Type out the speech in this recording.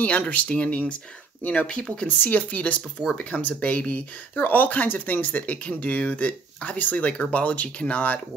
Understandings. You know, people can see a fetus before it becomes a baby. There are all kinds of things that it can do that obviously like herbology cannot,